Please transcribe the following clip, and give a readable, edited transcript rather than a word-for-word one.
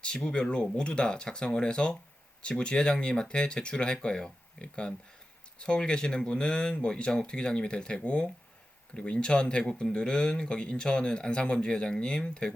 지부별로 모두 다 작성을 해서 지부 지회장님한테 제출을 할 거예요. 그러니까 서울 계시는 분은 뭐 이장욱 특위장님이 될 테고, 그리고 인천, 대구 분들은 거기 인천은 안상범 지회장님, 대구.